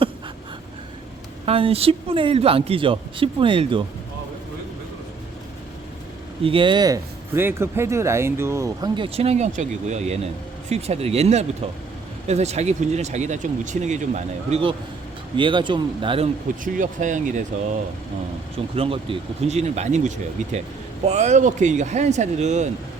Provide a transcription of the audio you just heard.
한 10분의 1도 안 끼죠. 10분의 1도. 아, 왜 그러세요? 이게 브레이크 패드 라인도 환경 친환경적이고요. 얘는 수입차들은 옛날부터 그래서 자기 분진을 자기다 좀 묻히는 게 좀 많아요. 그리고 얘가 좀 나름 고출력 사양이라서 좀 그런 것도 있고 분진을 많이 묻혀요. 밑에 뻘겋게 이게 하얀 차들은.